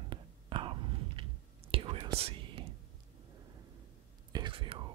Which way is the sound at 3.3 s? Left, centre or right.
Right.